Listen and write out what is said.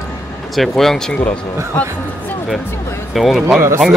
제 고향 친구라서. 아, 그 친구 네. 친구예요? 네, 오늘 방금.